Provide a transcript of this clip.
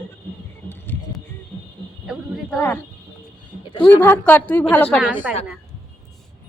তুই ভাগ কর, তুই ভালো পারিস। না।